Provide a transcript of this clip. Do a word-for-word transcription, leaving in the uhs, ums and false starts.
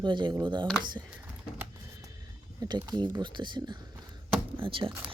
যেগুলো দেওয়া হয়েছে, এটা কি বুঝতেছি না। আচ্ছা।